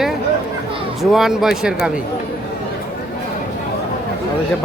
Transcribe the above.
জোয়ান বয়সের গাভী। যে।